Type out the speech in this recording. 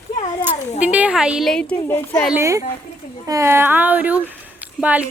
ഇതിന്റെ ഹൈലൈറ്റ് എന്താ വെച്ചാൽ ആ ഒരു.